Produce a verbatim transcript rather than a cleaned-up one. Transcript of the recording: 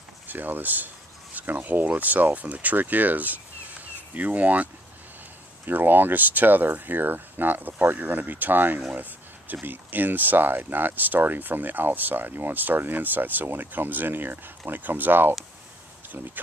See how this is gonna hold itself. And the trick is, you want your longest tether here, not the part you're gonna be tying with, to be inside, not starting from the outside. You want it starting the inside, so when it comes in here, when it comes out, it's gonna be